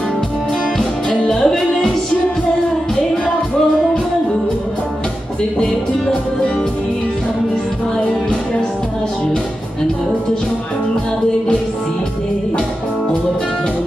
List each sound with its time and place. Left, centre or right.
1.4 s music: centre